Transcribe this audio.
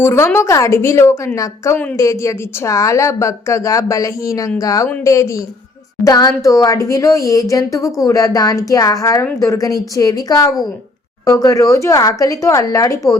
పూర్వం ఒక అడవిలో ఒక నక్క ఉండేది. అది చాలా బక్కగా బలహీనంగా ఉండేది. దాంతో అడవిలో ఏ జంతువు కూడా దానికి ఆహారం దొరకనిచ్చేవి కావు. ఒకరోజు ఆకలితో అల్లాడిపోతూ.